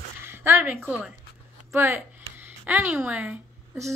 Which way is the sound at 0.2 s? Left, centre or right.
Right.